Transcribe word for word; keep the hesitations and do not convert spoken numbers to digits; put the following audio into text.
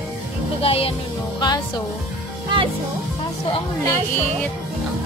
Yung kagaya nun, no? Kaso, Kaso? Kaso ang liit. Ang